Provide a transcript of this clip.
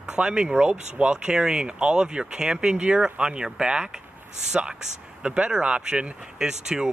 Climbing ropes while carrying all of your camping gear on your back sucks. The better option is to